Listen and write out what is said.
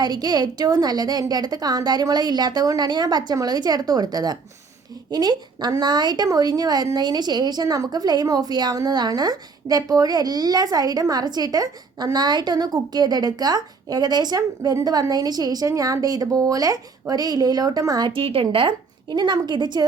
ആയിരിക്കും ഏറ്റവും നല്ലത്. എന്റെ അടുത്ത് കാന്താരി മുളക് ഇല്ലാത്തത് കൊണ്ടാണ് ഞാൻ പച്ചമുളക് ചേർത്ത് കൊടുത്തത്. ഇനി നന്നായിട്ട് മൊരിഞ്ഞ് വന്നതിന് ശേഷം നമുക്ക് ഫ്ലെയിം ഓഫ് ചെയ്യാവുന്നതാണ്. ഇതെപ്പോഴും എല്ലാ സൈഡും മറിച്ചിട്ട് നന്നായിട്ടൊന്ന് കുക്ക് ചെയ്തെടുക്കുക. ഏകദേശം വെന്ത് വന്നതിന് ശേഷം ഞാൻ ഇതുപോലെ ഒരു ഇലയിലോട്ട് മാറ്റിയിട്ടുണ്ട്. ഇനി നമുക്കിത്